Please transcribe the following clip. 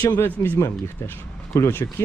Чим ми візьмемо їх теж? Кульочок.